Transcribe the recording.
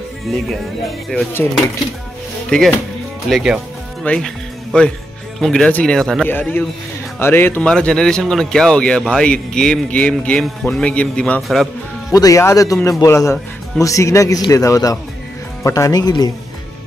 लेके आ जाओ बच्चे नीट, ठीक है, लेके आओ भाई। ओए तुम गिटार सीखने का था ना यार ये, अरे तुम्हारा जनरेशन का ना क्या हो गया भाई, game game game, phone में गेम, दिमाग खराब। वो तो याद है तुमने बोला था, वो सीखना किस लिए था बताओ, पटाने के लिए।